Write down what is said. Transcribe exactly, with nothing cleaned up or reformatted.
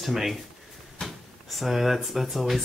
To me. So that's that's always